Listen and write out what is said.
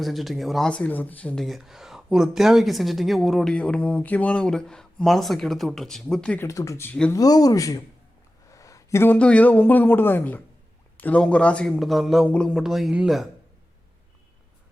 செஞ்சுட்டீங்க, ஒரு ஆசையில் செஞ்சுட்டீங்க, ஒரு தேவைக்கு செஞ்சுட்டீங்க, ஒரு முக்கியமான ஒரு மனசை கெடுத்து விட்டுருச்சு, புத்தியை கெடுத்து விட்டுருச்சு, ஏதோ ஒரு விஷயம். இது வந்து ஏதோ உங்களுக்கு மட்டும்தான் இல்லை, ஏதோ உங்கள் ராசிக்கு மட்டும்தான் இல்லை, உங்களுக்கு மட்டும்தான் இல்லை.